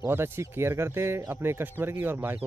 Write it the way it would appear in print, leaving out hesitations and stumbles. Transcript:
बहुत अच्छी केयर करते हैं अपने कस्टमर की और माइकों।